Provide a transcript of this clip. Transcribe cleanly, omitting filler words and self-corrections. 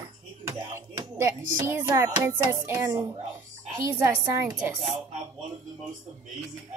She's our princess and he's our scientist. Have one of the most amazing.